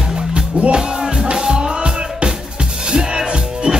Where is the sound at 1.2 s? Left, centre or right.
Right.